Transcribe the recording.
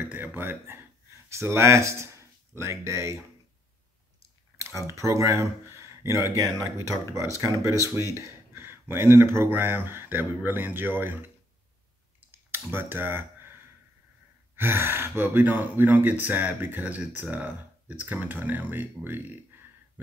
There, but it's the last leg day of the program. You know, again, like we talked about, it's kind of bittersweet. We're ending the program that we really enjoy, but we don't get sad because it's coming to an end. We